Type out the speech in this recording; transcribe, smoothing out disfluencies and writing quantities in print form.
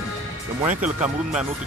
Le moyen que le Cameroun met à notre